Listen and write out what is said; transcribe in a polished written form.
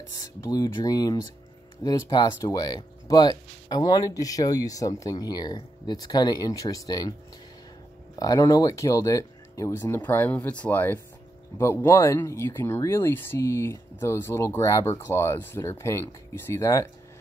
Blue Dreamzzz that has passed away. But I wanted to show you something here that's kind of interesting. I don't know what killed it. It was in the prime of its life. But one, you can really see those little grabber claws that are pink. You see that?